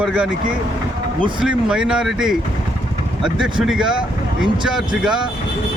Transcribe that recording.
వర్గానికి ముస్లిం మైనారిటీ అధ్యక్షుడిగా, ఇన్ఛార్జిగా.